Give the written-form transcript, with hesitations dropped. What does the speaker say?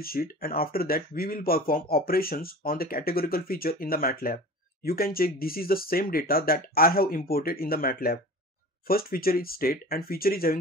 Sheet, and after that we will perform operations on the categorical feature in the MATLAB. You can check this is the same data that I have imported in the MATLAB. First feature is state and feature is having